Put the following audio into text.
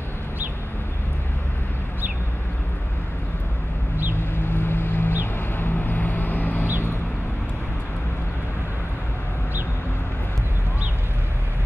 (no speech)